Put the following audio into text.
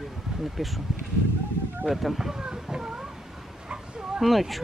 Напишу в этом. Ну и чё?